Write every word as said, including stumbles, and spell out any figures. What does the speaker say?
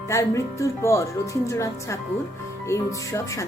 তার মৃত্যুর পর রথীন্দ্রনাথ ঠাকুর এই উৎসব।